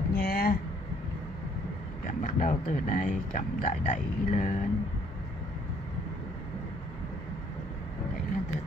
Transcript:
Nha. Cẩm bắt đầu từ đây, chậm lại đẩy lên, đẩy lên từ.